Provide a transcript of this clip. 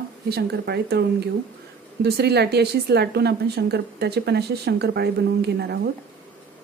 हे शंकरपाळे तळून घेऊ. दुसरी लाटी अशीच लाटून आपण त्याचे पण असे शंकरपाळे बनवून घेणार आहोत.